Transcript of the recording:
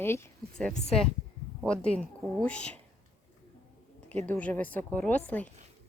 Це все один кущ, такий дуже високорослий.